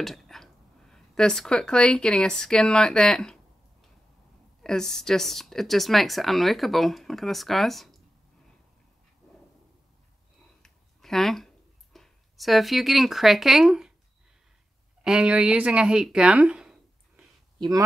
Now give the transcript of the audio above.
This quickly, getting a skin like that is just, it just makes it unworkable. Look at this, guys. Okay, so if you're getting cracking and you're using a heat gun, you